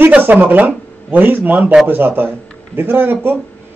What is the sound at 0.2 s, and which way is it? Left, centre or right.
A man's voice, right.